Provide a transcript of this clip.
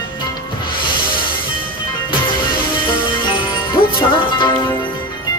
What's wrong?